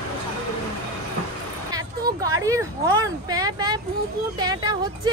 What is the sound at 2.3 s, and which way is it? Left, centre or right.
Speech, centre.